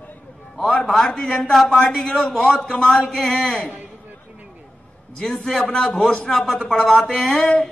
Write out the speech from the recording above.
और भारतीय जनता पार्टी के लोग बहुत कमाल के हैं, जिनसे अपना घोषणा पत्र पढ़वाते हैं।